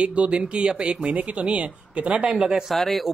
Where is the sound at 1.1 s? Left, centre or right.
Right; by 2.6 s centre.